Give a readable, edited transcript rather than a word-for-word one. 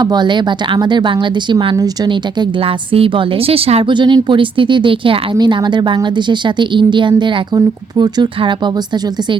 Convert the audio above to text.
বলে, বাট আমাদের বাংলাদেশি মানুষজন এটাকে গ্লাসই বলে। সে সার্বজনীন পরিস্থিতি দেখে, I mean আমাদের বাংলাদেশের সাথে ইন্ডিয়ানদের এখন প্রচুর খারাপ অবস্থা চলতেছে।